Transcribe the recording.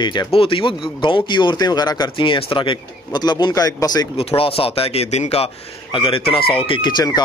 है। बहुत ही वो गांव की औरतें वगैरह करती हैं इस तरह के, मतलब उनका एक बस एक थोड़ा सा होता है कि दिन का अगर इतना सा हो कि किचन का।